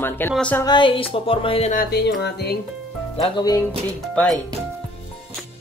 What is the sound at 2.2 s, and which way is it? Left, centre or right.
Speech, left.